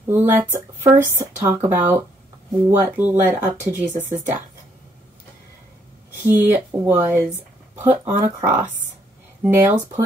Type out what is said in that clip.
Let's first talk about what led up to Jesus' death. He was put on a cross, nails put